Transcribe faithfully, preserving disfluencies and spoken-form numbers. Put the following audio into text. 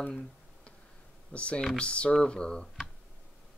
On the same server.